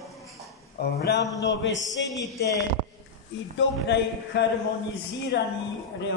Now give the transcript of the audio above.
Врамновесените и докрај хармонизирани